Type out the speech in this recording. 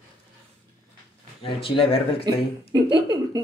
El chile verde el que está ahí.